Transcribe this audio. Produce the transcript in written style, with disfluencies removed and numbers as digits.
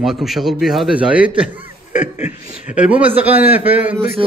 ماكم شغل بي هذا زايد. المهم اصدقائنا.